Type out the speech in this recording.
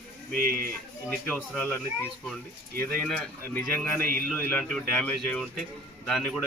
మీ నిత్య అవసరాలు అన్నీ తీసుకోండి. ఏదైనా నిజంగానే ఇల్లు ఇలాంటివి డ్యామేజ్ అయి ఉంటే దాన్ని కూడా.